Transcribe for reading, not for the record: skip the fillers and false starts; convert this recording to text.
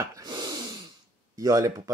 E olha pro